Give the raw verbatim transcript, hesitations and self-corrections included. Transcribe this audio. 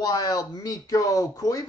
Wild, Mikko Koivu.